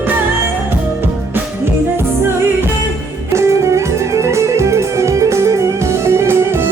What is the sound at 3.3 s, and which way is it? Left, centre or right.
Music, right.